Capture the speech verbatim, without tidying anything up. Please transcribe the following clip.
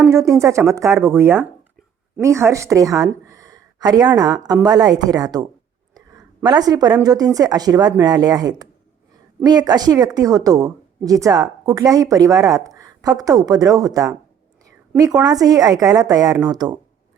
परमज्योतींचा चमत्कार बघूया. मी हर्ष त्रेहान, हरियाणा, अंबाला येथे राहतो. मला श्री परमज्योतींचे आशीर्वाद मिळाले आहेत. मी एक अशी व्यक्ती होतो जिचा कुठल्याही परिवारात फक्त उपद्रव होता. मी कोणाचंही ऐकायला तयार नव्हतो.